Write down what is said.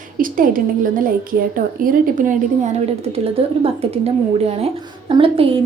ഇഷ്ടമായിട്ടുണ്ടെങ്കിൽ ഒന്ന് ലൈക്ക് ചെയ്യുക കേട്ടോ. ഈ ഒരു ടിപ്പിന് വേണ്ടിയിട്ട് ഞാനിവിടെ എടുത്തിട്ടുള്ളത് ഒരു ബക്കറ്റിന്റെ മൂടിയാണ്. നമ്മൾ പെയിൻറ്റ്.